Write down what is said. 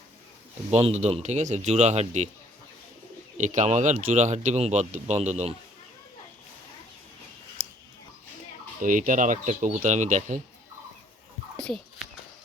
বন্ধদম, ঠিক আছে, জোড়া হাড্ডি, এই কামাগার জোড়া হাড্ডি এবং বন্ধদম। তো এটার আর একটা কবুতর আমি দেখাই।